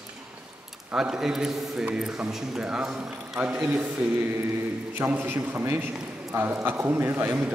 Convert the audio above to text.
עד 1054, עד 1965 הכומר היה.